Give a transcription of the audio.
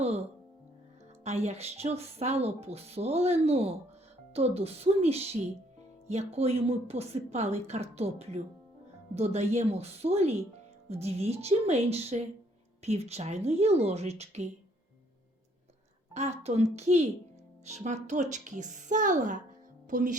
А якщо сало посолено, то до суміші, якою ми посипали картоплю, додаємо солі вдвічі менше, пів чайної ложечки. А тонкі шматочки сала поміщаємо.